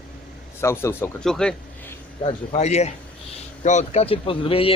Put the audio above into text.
Są kaczuchy. Także fajnie. To od kaczek pozdrowienie.